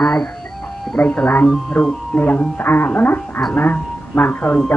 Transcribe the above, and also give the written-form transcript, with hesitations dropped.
ចសេចក្តីស្រឡាញ់រូបនាងស្អាតណាស្អាតណាស់បានឃើញ។